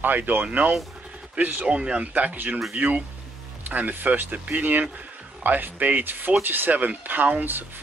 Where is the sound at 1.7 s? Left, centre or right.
Right.